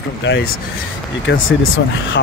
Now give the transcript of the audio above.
Guys, you can see this one.